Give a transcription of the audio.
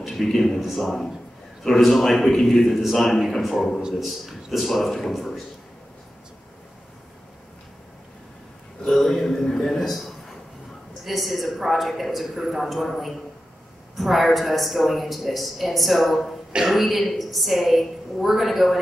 To begin the design. So it isn't like we can do the design and come forward with this. This will have to come first. Lily and then Dennis? This is a project that was approved on jointly prior to us going into this. And so we didn't say, we're gonna go in.